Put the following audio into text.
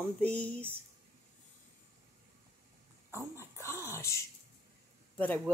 These. Oh my gosh. But I will.